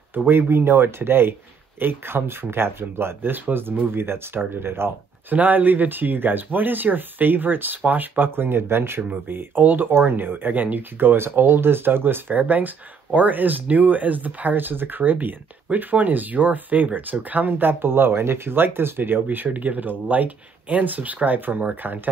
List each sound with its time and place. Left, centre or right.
0.1 s speech: right
5.3 s speech: right
9.3 s speech: right